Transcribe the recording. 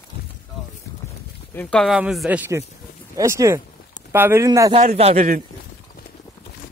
Bizim qaqamız da Eşkin. Eşkin, bəbirin nətərdir bəbirin?